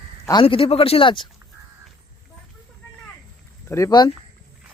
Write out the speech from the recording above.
आणि किती पकडशील आज तरी पण?